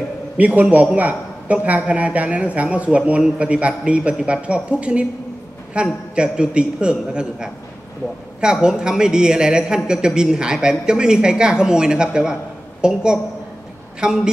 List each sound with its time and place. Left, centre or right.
0.4 s a man's voice: right